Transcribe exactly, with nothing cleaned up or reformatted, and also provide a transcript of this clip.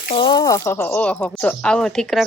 ઓહો ઓહો, તો આવો ઠીકરા.